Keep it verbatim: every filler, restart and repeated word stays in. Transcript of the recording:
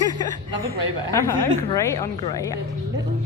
Another grey bag. Uh-huh, grey on grey. Little.